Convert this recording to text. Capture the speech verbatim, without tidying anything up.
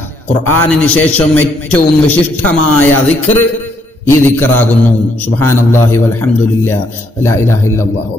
ഖുർആനിന് ശേഷം ഏറ്റവും വിശിഷ്ടമായ ദിക്ർ ഈ ദിക്റാകുന്നു. സുബ്ഹാനല്ലാഹി വൽഹംദുലില്ലാഹി വലാ ഇലാഹ ഇല്ലല്ലാഹു.